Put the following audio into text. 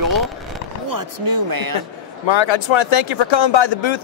Joel, what's new, man? Mark, I just want to thank you for coming by the booth.